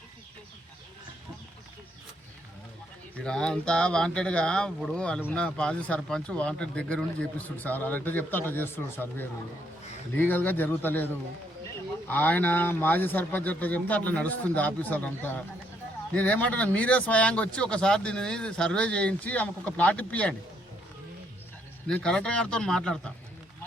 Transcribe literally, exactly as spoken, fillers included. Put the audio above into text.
ఇక్కడ అంతా వాంటెడ్గా ఇప్పుడు వాళ్ళు ఉన్న మాజీ సర్పంచ్ వాంటెడ్ దగ్గర ఉండి చేపిస్తుంది సార్. అలా ఎట్లా చెప్తే అట్లా చేస్తున్నాడు సార్. వేరు లీగల్గా జరుగుతలేదు. ఆయన మాజీ సర్పంచ్ ఎట్లా చెప్తే అట్లా నడుస్తుంది ఆఫీసర్లు అంతా. నేనేమంటున్నా, మీరే స్వయంగా వచ్చి ఒకసారి దీనిని సర్వే చేయించి ఆమెకు ఒక ప్లాట్ ఇప్పియండి. నేను కలెక్టర్ గారితో మాట్లాడతా.